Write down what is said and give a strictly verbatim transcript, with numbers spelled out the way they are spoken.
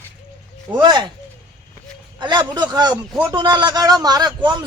ઓય, અલ્યા બુડો, ખોટું ના લગાડો, મારે કોમ.